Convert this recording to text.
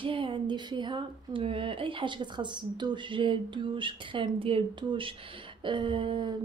عندي فيها اي حاجة كتخص ال douche، gel douche، crème ديال الدوش.